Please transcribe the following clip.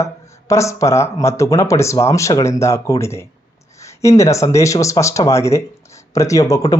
ಪರಸ್ಪರ ಮತ್ತು ಗುಣಪಡಿಸುವ ಅಂಶಗಳಿಂದ ಕೂಡಿದೆ. ಇಂದಿನ ಸಂದೇಶವು ಸ್ಪಷ್ಟವಾಗಿದೆ. ಪ್ರತಿಯೊಬ್ಬ ಕುಟುಂಬ.